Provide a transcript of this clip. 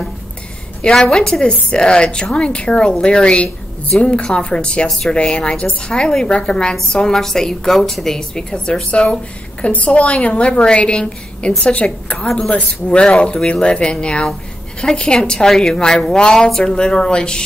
You know, I went to this John and Carol Leary Zoom conference yesterday, and I just highly recommend so much that you go to these because they're so consoling and liberating in such a godless world we live in now. I can't tell you, my walls are literally